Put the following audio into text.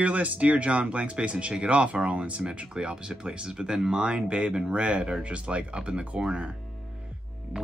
Fearless, Dear John, Blank Space, and Shake It Off are all in symmetrically opposite places, but then Mine, Babe, and Red are just like up in the corner.